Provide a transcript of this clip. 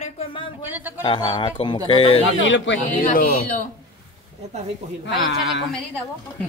Ajá, como que... Gilo, pues. Gilo. Está rico, Gilo. Vaya a echarle con medida vos. Porque...